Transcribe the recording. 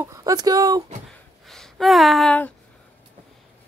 Let's go. Ah.